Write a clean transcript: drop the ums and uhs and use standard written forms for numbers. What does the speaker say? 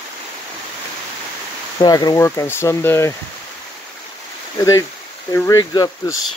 Not gonna work on Sunday. Yeah, they rigged up this